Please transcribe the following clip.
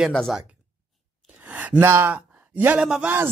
Alienda zake na yale mavazi.